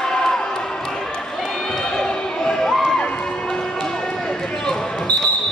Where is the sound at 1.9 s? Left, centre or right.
Centre.